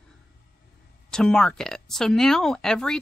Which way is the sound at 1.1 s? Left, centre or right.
Centre.